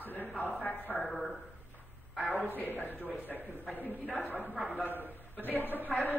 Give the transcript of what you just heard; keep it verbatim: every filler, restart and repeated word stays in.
In Halifax Harbor. I always say it has a joystick, because I think he does, well, he probably doesn't. But they have to pilot.